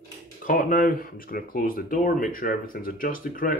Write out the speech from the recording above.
Cot now, I'm just going to close the door, make sure everything's adjusted correctly.